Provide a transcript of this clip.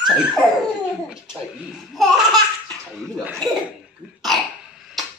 Cai, cai. Cai lu ya.